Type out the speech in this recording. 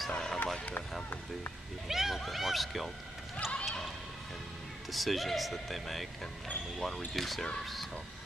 I'd like to have them be even a little bit more skilled in decisions that they make, and we want to reduce errors. So.